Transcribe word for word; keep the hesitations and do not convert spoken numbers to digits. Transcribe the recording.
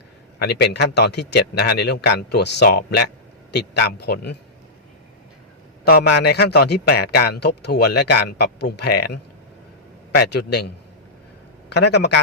อันนี้เป็นขั้นตอนที่ เจ็ด นะฮะในเรื่องการตรวจสอบและติดตามผล ต่อมาในขั้นตอนที่ แปด การทบทวนและการปรับปรุงแผน แปดจุดหนึ่ง คณะกรรมการ